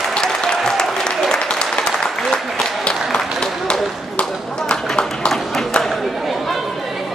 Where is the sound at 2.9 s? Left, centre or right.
Centre.